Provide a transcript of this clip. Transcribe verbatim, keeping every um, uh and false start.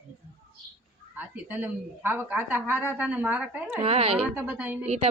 આથી તને ફાવક આતા હારા તને મારા કઈ હા, મારા તો બધા ઈ તો.